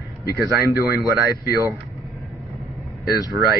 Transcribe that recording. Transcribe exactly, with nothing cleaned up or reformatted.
Because I'm doing what I feel is right.